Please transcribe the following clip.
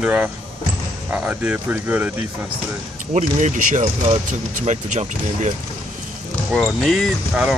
I did pretty good at defense today. What do you need to show to make the jump to the NBA? Well, need, I don't.